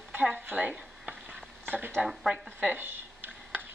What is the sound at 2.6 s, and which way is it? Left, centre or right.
Speech, right.